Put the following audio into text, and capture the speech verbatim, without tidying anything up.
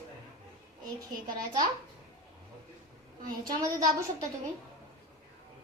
एक हे करायचा. हा, ह्याच्यामध्ये दाबू शकता तुम्ही.